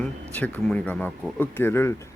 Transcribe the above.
체크 무늬가 맞고 어깨를